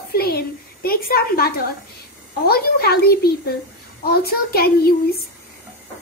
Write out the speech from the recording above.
Flame, take some butter. All you healthy people also can use.